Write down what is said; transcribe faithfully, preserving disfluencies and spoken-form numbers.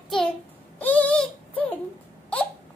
Ten, eight, ten, eight.